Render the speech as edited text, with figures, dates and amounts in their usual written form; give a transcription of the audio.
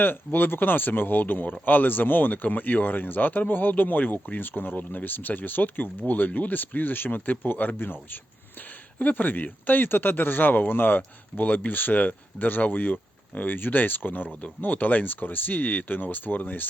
Були виконавцями голодомору, але замовниками і організаторами голодоморів українського народу на 80% були люди з прізвищами типу Рабіновича. Ви праві, та й та держава, вона була більше державою юдейського народу. Ну, та Ленінська Росія, і той новостворений.